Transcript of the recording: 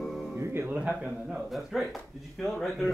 You get a little happy on that note. That's great. Did you feel it right there?